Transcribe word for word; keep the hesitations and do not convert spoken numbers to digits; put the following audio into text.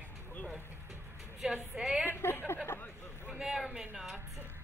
Okay. Just saying. You may or may not.